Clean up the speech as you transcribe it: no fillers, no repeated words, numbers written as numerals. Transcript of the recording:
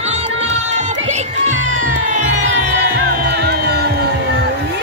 Anna Pekmez.